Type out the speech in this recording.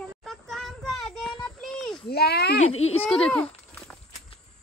पक्का आम खा देना प्लीज। ये इसको देखो।